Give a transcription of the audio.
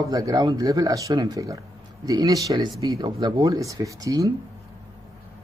The ground level as shown in figure. The initial speed of the ball is 15.